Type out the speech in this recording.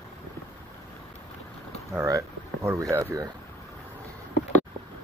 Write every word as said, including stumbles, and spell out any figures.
All right, what do we have here?